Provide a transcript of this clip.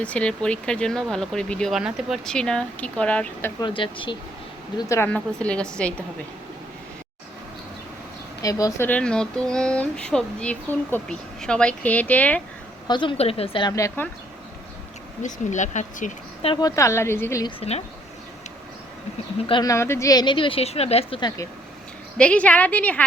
ছেলের পরীক্ষার জন্য ভালো করে ভিডিও বানাতে পারছি না, কি করার। তারপর যাচ্ছি, দ্রুত রান্না করে ছেলের কাছে যাইতে হবে। এবছরের নতুন সবজি ফুলকপি সবাই খেয়ে টেয়ে হজম করে ফেলছে, আর আমরা এখন বিসমিল্লাহ খাচ্ছি। তারপর তো আল্লাহ রিজিকে লিখছে না, কারণ আমাদের যে এনে দিবে সে সময় ব্যস্ত থাকে। দেখি সারাদিনই।